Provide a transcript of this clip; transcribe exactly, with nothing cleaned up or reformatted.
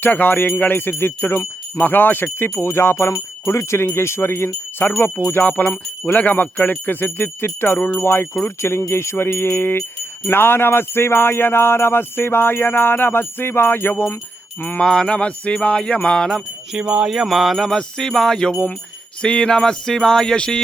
காரியங்களை சித்தித்திடும் மகாசக்தி பூஜாபலம் குளிர்ச்சிலிங்கேஸ்வரியின் சர்வ பூஜாபலம் உலக மக்களுக்கு சித்தித்திட்டு அருள்வாய் குளிர்ச்சிலிங்கேஸ்வரியே. நானம சிவாய நானம சிவாய நானம சிவாயவும் மானம சிவாய மானம் சிவாய மானம சிவாயவும் ஸ்ரீ நம சிவாய ஸ்ரீ.